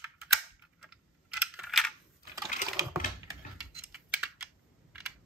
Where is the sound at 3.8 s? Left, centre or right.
Centre.